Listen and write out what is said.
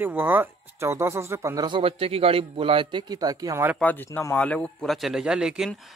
वह 1400 से 1500 बच्चे की गाड़ी बुलाए थे कि ताकि हमारे पास जितना माल है वो पूरा चले जाए। लेकिन